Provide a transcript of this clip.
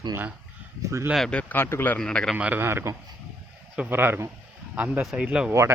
ஃபுல்லாக அப்படியே காட்டுக்குள்ளார நடக்கிற மாதிரி தான் இருக்கும். சூப்பராக இருக்கும். அந்த சைடில் ஓடை.